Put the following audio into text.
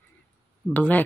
Black.